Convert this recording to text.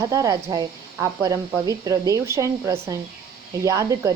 રાજાએ આ પરમ પવિત્ર દેવશયન પ્રસંગ યાદ કરી.